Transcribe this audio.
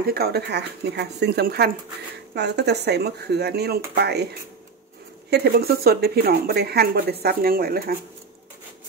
คือเก่าเด้อค่ะ นี่ค่ะ สิ่งสำคัญ เราก็จะใส่มะเขือนี่ลงไป เฮ็ดให้เบิ่งสดๆ เด้อพี่น้อง บ่ได้หั่น บ่ได้สับหยังไว้เลยค่ะ